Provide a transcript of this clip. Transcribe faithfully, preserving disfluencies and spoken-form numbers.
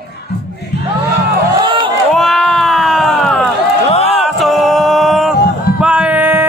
Wah, langsung baik.